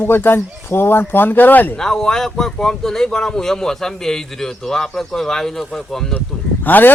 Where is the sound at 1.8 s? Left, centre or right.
Centre.